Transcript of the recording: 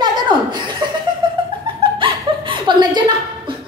Ganon. Pag nandiyan na,